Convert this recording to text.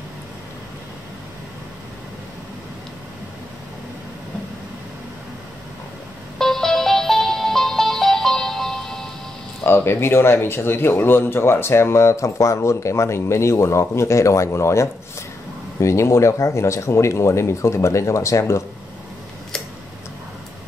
Ở cái video này mình sẽ giới thiệu luôn cho các bạn xem, tham quan luôn cái màn hình menu của nó cũng như cái hệ điều hành của nó nhé. Vì những model khác thì nó sẽ không có điện nguồn nên mình không thể bật lên cho bạn xem được.